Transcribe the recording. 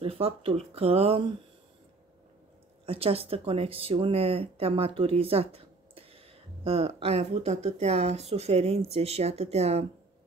Faptul că această conexiune te-a maturizat. Ai avut atâtea suferințe și atâtea